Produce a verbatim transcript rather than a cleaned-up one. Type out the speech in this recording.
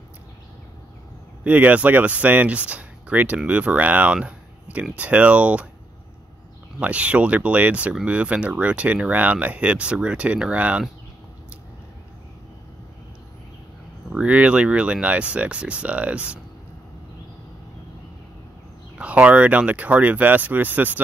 But yeah, guys, like I was saying, just great to move around. You can tell my shoulder blades are moving, they're rotating around, my hips are rotating around. Really, really nice exercise. Hard on the cardiovascular system.